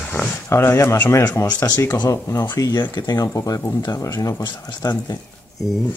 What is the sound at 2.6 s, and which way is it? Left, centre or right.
Speech, left.